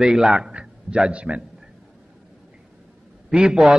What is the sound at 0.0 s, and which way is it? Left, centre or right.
A man's voice, centre.